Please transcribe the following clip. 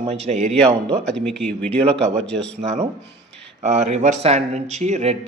సంబంధించిన ఏరియా ఉందో అది మీకు ఈ వీడియోలో కవర్ చేస్తున్నాను. రివర్ శాండ్ నుంచి రెడ్